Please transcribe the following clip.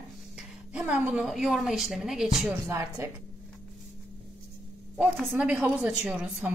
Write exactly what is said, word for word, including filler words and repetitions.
Hemen bunu yoğurma işlemine geçiyoruz artık. Ortasına bir havuz açıyoruz.